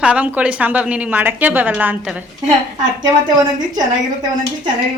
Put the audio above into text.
Form ಕೋಳಿ ಸಾಂಬಾರು ನಿನಗೆ ಮಾಡಕ್ಕೆ ಬರಲ್ಲ ಅಂತಾರೆ. ಅದಕ್ಕೆ ಮತ್ತೆ ಒಂದೊಂದ್ ದಿವ್ಸ ಚೆನ್ನಾಗಿರುತ್ತೆ, ಒಂದೊಂದ್ ದಿವ್ಸ ಚೆನ್ನಾಗಿ.